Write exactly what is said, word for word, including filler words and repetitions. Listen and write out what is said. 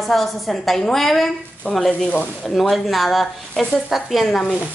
Es a dos sesenta y nueve, como les digo, no es nada. Es esta tienda, miren.